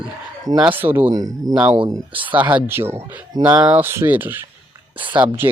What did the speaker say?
নাসরুন noun, সাহায্য। Nasir subject.